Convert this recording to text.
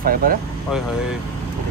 Fibre है। ओए होए।